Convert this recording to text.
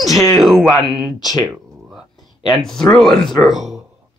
2, 1, 2. And through and through.